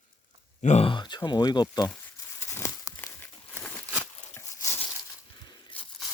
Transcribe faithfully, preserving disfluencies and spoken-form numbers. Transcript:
야, 참 어이가 없다.